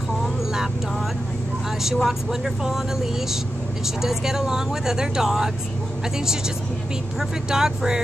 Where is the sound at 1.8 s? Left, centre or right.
Centre.